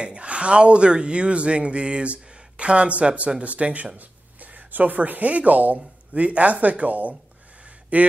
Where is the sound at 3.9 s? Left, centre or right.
Right.